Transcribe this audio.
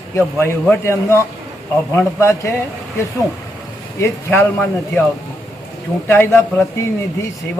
કે વહીવટ એમનો અભણતા છે કે શું, એ જ ખ્યાલમાં નથી આવતું. ચૂંટાયેલા પ્રતિનિધિ સેવા.